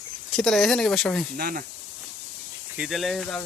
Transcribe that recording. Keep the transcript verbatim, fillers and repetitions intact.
খিদে লেগেছে নাকি বাসা ভাই? না না, খিদে লেগেছে।